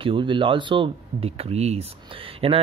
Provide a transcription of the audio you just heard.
Will also decrease. ஏன்னா